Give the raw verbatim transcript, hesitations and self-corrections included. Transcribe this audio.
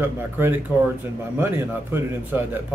Up my credit cards and my money, and I put it inside that